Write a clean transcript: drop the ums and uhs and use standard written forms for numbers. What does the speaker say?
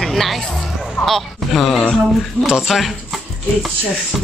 Nice。哦。早餐。